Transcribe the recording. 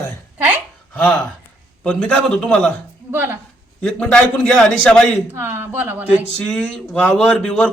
काय? हा, पण मी काय म्हणतो तुम्हाला. बोला. एक मिनिट ऐकून घ्या अनिशाबाई. हा, बोला बोला. त्याची वावर बिवर.